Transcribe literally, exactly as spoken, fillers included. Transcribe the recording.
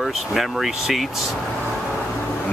Memory seats.